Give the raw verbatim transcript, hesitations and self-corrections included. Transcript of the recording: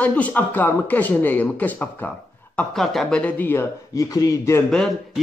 عندوش أفكار، ما كاش هنايا، ما كاش أفكار. أفكار تاع بلديه يكري دامبر.